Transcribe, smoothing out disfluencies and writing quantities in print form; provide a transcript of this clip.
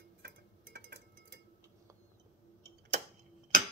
(no speech)